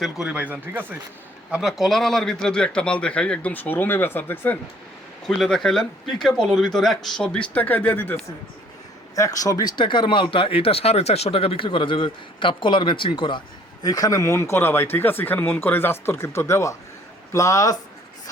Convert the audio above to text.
Sell করি ভাইজান, ঠিক আছে? আমরা কলার আলার ভিতরে দুই একটা মাল দেখাই, একদম শোরুমে বেচার, দেখছেন? খুলে দেখাইলাম। পিকে পলোর ভিতরে 120 টাকায় দিয়ে দিতেছি। 120 টাকার মালটা এটা 450 টাকা বিক্রি করা যাবে, কাপ কলার ম্যাচিং করা। এখানে মন করা ভাই, ঠিক আছে? এখানে মন করে যে আস্তর কিন্তু দেওয়া, প্লাস।